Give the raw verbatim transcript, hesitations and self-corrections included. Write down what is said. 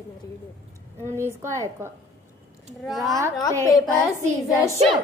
నువ్వు తీసుకో ఎక్కువ. Rock, paper, scissors, shoot.